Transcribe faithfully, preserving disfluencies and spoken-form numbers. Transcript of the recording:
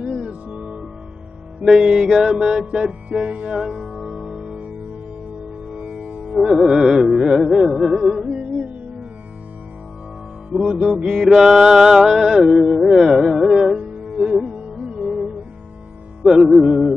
నైగమ చర్చయా మృదుగిరా.